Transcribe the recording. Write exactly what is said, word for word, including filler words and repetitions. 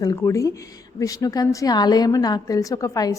గుడి విష్ణుకంచి ఆలయం నాకు తెలిసి ఒక ఫైవ్.